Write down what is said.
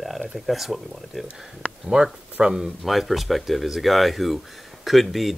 That. I think that's what we want to do. Mark, from my perspective, is a guy who could be